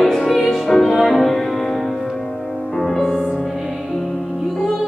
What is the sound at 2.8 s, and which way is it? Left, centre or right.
Music, centre.